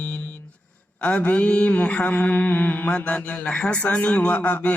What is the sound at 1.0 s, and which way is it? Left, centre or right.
Mantra, left.